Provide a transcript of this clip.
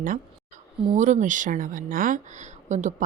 ಮೂರು ಮಿಶ್ರಣವನ್ನು ಒಂದು.